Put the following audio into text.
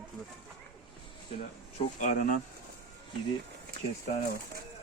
Mesela çok aranan iri kestane var.